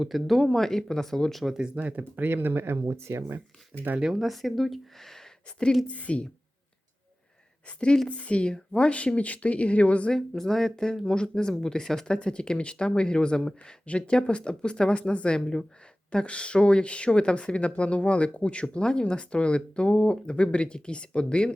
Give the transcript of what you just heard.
Бути вдома і понасолоджуватись, знаєте, приємними емоціями. Далі у нас ідуть стрільці. Стрільці, ваші мечты і грёзы, знаєте, можуть не збутися, остатися тільки мечтами і грёзами. Життя опустить вас на землю. Так що, якщо ви там собі напланували кучу планів, настроїли, то виберіть якийсь один.